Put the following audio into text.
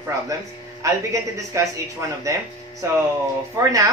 Problems. I'll begin to discuss each one of them. So for now,